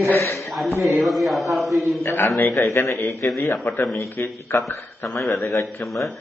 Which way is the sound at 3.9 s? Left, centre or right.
Left.